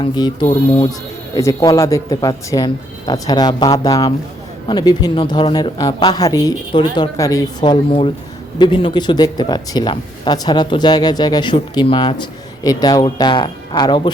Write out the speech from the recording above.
তরমুজ, এই যে কলা দেখতে পাচ্ছেন, তাছাড়া বাদাম, মানে বিভিন্ন ধরনের পাহাড়ি তরিতরকারি, ফলমূল বিভিন্ন কিছু দেখতে পাচ্ছিলাম। তাছাড়া তো জায়গায় জায়গায় শুটকি মাছ, এটা ওটা। আর।